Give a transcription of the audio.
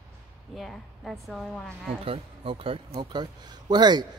Yeah, that's the only one I have. Okay. Well, hey,